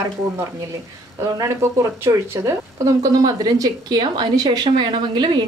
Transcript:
പോകുമെന്ന് പറഞ്ഞില്ലേ, അതുകൊണ്ടാണ് ഇപ്പോൾ കുറച്ചൊഴിച്ചത്. അപ്പോൾ നമുക്കൊന്ന് മധുരം ചെക്ക് ചെയ്യാം. അതിനുശേഷം വേണമെങ്കിൽ